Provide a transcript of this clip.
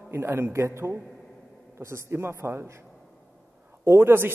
In einem Ghetto, das ist immer falsch. Oder sich